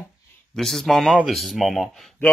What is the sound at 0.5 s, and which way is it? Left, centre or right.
Speech, centre.